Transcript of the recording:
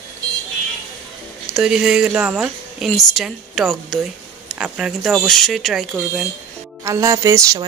তৈরি হয়ে গেল আমার ইনস্ট্যান্ট টক দই। আপনারা কিন্তু অবশ্যই ট্রাই করবেন। আল্লাহ হাফেজ সবাই।